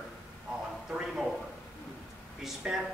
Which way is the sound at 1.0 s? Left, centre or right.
Centre.